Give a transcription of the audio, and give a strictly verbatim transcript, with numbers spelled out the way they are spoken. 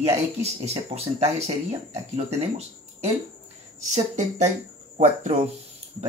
X, ese porcentaje sería, aquí lo tenemos, el setenta y cuatro.